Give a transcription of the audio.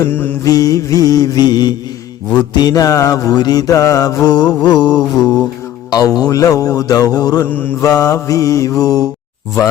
V V V വുതിന വുരിദ വു വു വു ഔ love ദൗറുൻ വാ V വു.